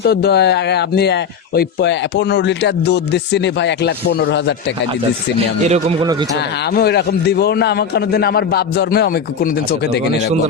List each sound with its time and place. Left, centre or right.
0.0 s speech: left
5.6 s speech: right
6.7 s speech: left